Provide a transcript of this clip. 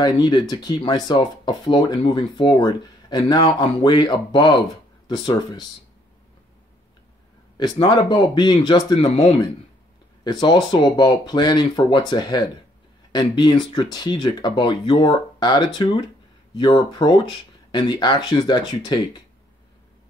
I needed to keep myself afloat and moving forward. And now I'm way above the surface. It's not about being just in the moment. It's also about planning for what's ahead and being strategic about your attitude, your approach, and the actions that you take.